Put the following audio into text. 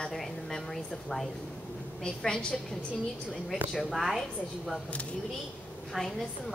Another in the memories of life. May friendship continue to enrich your lives as you welcome beauty, kindness, and